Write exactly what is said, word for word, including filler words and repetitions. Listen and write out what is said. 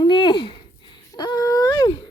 นี่ เอ้ย